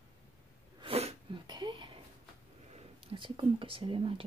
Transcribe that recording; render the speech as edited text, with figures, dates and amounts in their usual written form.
Ok. Así como que se ve mayor.